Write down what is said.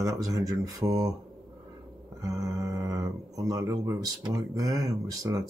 That was 104. On that little bit of a spike there, and we still had